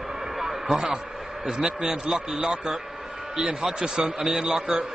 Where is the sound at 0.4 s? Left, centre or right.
Centre.